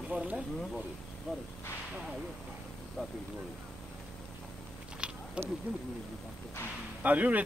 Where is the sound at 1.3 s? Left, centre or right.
Centre.